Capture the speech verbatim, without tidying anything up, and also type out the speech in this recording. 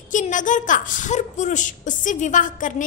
कि नगर का हर पुरुष उससे विवाह करने।